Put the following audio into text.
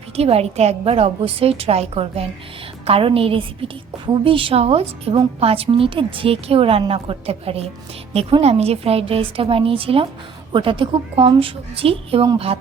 রেসিপিটি বাড়িতে একবার অবশ্যই ট্রাই করবেন, কারণ এই রেসিপিটি খুবই সহজ এবং 5 মিনিটে যে কেউ রান্না করতে পারে। দেখুন, আমি যে ফ্রাইড রাইসটা বানিয়েছিলাম ওটাতে খুব কম সবজি এবং ভাত।